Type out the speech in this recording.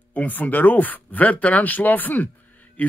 און פון דערויף ווערט ער אנטשלאפן.